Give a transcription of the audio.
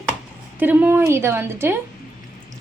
திரும்பவும் இதை வந்துட்டு.